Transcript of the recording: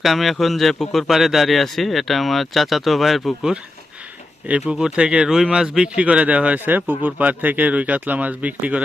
আমি এখন যে পুকুর পাড়ে দাঁড়িয়ে আছি এটা আমার চাচাতো ভাইয়ের পুকুর। এই পুকুর থেকে রুই মাছ বিক্রি করে দেওয়া হয়েছে। পুকুর পাড় থেকে রুই কাতলা মাছ বিক্রি করে।